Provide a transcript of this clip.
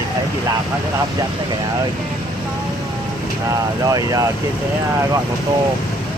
Thấy chị làm nó rất là hấp dẫn đấy cả nhà ơi. Rồi Kiên sẽ gọi một tô.